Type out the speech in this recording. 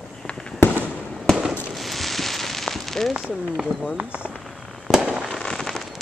There's some good ones.